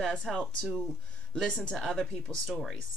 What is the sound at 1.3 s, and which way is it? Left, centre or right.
Speech, centre.